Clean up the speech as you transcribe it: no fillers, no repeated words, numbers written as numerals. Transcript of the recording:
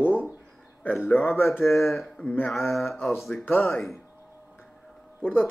El-lu'bete ma'a asdikai. Burada